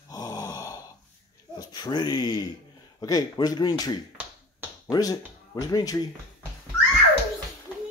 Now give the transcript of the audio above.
Oh, that's pretty. Okay, where's the green tree? Where is it? Where's the green tree?